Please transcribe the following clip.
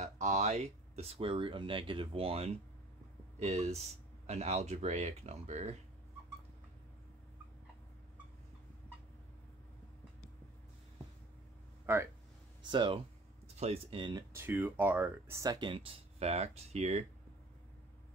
I, the square root of negative 1, is an algebraic number. Alright, so this plays into our second fact here.